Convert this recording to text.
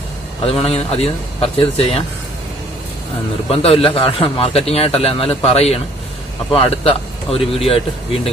അത് വേണമെങ്കിൽ അതിൽ പർച്ചേസ് ചെയ്യാം. നിർബന്ധമില്ല, കാരണം മാർക്കറ്റിംഗ് ആയിട്ടല്ല, എന്നാലും പറയുകയാണ്. അപ്പോൾ അടുത്ത ഒരു വീഡിയോ ആയിട്ട് വീണ്ടും.